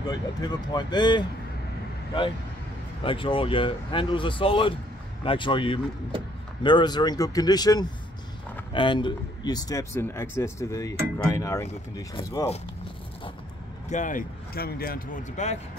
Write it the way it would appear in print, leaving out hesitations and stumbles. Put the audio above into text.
Got a pivot point there. Okay, make sure all your handles are solid. Make sure your mirrors are in good condition, and your steps and access to the crane are in good condition as well. Okay, coming down towards the back.